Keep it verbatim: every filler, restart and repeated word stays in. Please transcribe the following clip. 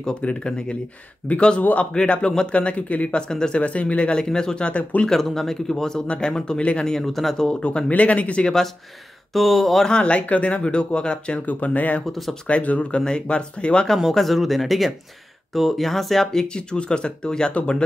को अपग्रेड करने के लिए, because वो अपग्रेड आप लोग मत करना क्योंकि एलीट पास के अंदर से वैसे ही मिलेगा। लेकिन मैं सोच रहा था फुल कर दूंगा मैं, क्योंकि बहुत से उतना डायमंड तो मिलेगा नहीं एंड उतना तो टोकन मिलेगा नहीं किसी के पास। तो और हाँ, लाइक कर देना वीडियो को, अगर आप चैनल के ऊपर नए आए हो तो सब्सक्राइब जरूर करना, एक बार सेवा का मौका ज़रूर देना, ठीक है। तो यहाँ से आप एक चीज़ चूज़ कर सकते हो, या तो बंडल।